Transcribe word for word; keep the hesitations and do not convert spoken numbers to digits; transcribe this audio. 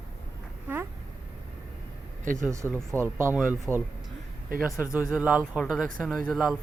হ্যাঁ। এই যে হচ্ছিল ফল, পাম অয়েল ফল। এই গাছের যে ওই যে লাল ফলটা দেখছেন, ওই যে লাল।